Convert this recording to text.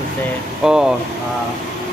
Se. Aw.